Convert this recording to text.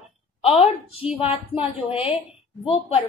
और जीवात्मा जो है वो।